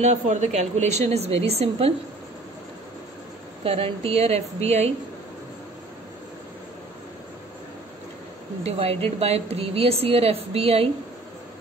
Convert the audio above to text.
For the calculation is very simple. Current year FBI divided by previous year FBI.